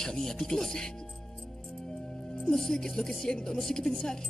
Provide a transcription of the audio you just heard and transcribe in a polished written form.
Hija mía, tú toda... No sé. No sé qué es lo que siento, no sé qué pensar.